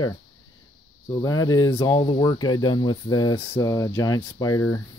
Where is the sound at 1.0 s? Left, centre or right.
Centre.